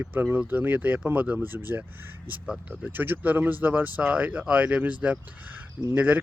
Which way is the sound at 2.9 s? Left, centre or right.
Right.